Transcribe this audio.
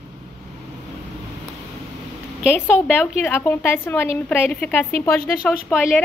Quem souber o que acontece no anime pra ele ficar assim, pode deixar o spoiler.